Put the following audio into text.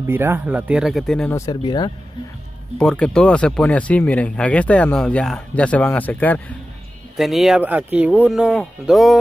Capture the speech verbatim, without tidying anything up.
Servirá, la tierra que tiene no servirá, porque todo se pone así, miren. Aquí esta ya no, ya, ya se van a secar. Tenía aquí uno, dos.